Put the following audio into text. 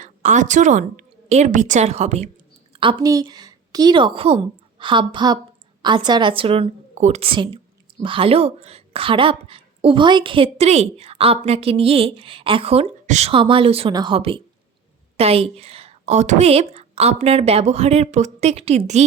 আচরণ এর বিচার হবে। আপনি কী রকম হাবভাব, আচার আচরণ করছেন, ভালো খারাপ উভয় ক্ষেত্রেই আপনাকে নিয়ে এখন সমালোচনা হবে। তাই অতএব আপনার ব্যবহারের প্রত্যেকটি দিক।